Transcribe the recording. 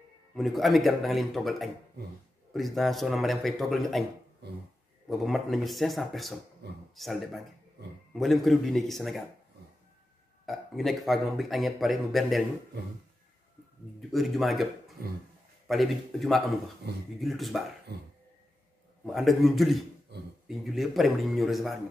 Mu ne ko ami gan da nga leen toggal añ. Président Soxna Marième Faye toggal ñu añ. Boobu mat nañu 500 personnes ci salle de banquet. Mboolem këru diine ci Sénégal. Ah, ñu nekk faak moom bi añee pare mu berndeel ñu. Heure jumaa jot. Pale bi jumaa amu fa. Ñu julli tisbaar. Mu ànd ak ñun julli. Bi ñu jullee pare mu dañu ñëw recevoir ñu.